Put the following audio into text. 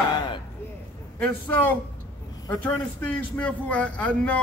And so, Attorney Steve Smith, who I know.